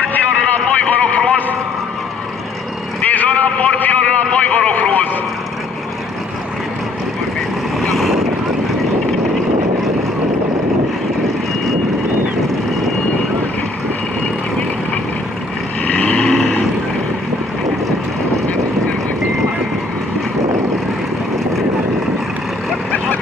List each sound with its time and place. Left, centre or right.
0.4 s a sound: left
3.0 s vehicle: left
7.8 s vehicle: centre
15.9 s vehicle: left